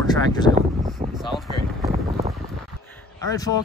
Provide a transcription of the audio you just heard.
Tractors, Alan. Sounds great. All right, folks.